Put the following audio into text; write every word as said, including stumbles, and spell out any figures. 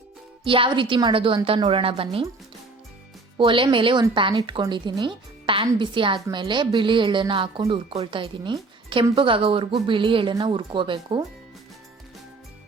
ಯಾವ ರೀತಿ ಮಾಡೋದು ಅಂತ ನೋಡೋಣ ಬನ್ನಿ. ಒಲೆ ಮೇಲೆ ಒಂದು ಪ್ಯಾನ್ ಇಟ್ಕೊಂಡಿದ್ದೀನಿ. ಪ್ಯಾನ್ ಬಿಸಿ ಆದಮೇಲೆ ಬಿಳಿ ಎಳ್ಳನ್ನು ಹಾಕ್ಕೊಂಡು ಹುರ್ಕೊಳ್ತಾ ಇದ್ದೀನಿ. ಕೆಂಪಗಾಗೋವರೆಗೂ ಬಿಳಿ ಎಳ್ಳನ್ನು ಹುರ್ಕೋಬೇಕು.